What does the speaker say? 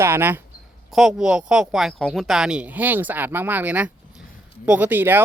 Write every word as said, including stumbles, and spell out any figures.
ตานะ คอกวัวคอกควายของคุณตานี่แห้งสะอาดมากๆเลยนะ ปกติแล้ว